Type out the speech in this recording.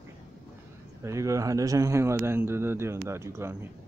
在这个还得申请我在你这个地方打去关片。